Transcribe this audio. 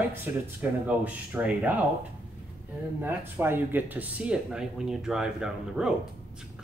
It, it's going to go straight out, and that's why you get to see at night when you drive down the road. It's